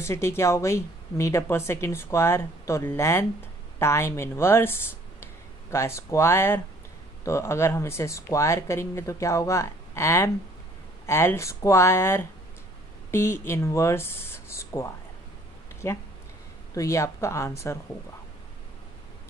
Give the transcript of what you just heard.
Velocity क्या हो गई, मीटर पर सेकंड स्क्वायर, तो length time inverse का स्क्वायर। तो अगर हम इसे स्क्वायर करेंगे तो क्या होगा, m l square t inverse square, ठीक है। तो ये आपका आंसर होगा।